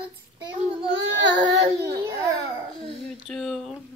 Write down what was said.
Stay with us all year. You do.